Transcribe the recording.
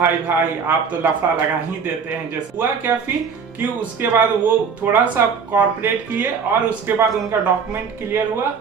भाई भाई आप तो लफड़ा लगा ही देते हैं। जैसे हुआ क्या फिर कि उसके बाद वो थोड़ा सा कॉर्पोरेट किए और उसके बाद उनका डॉक्यूमेंट क्लियर हुआ।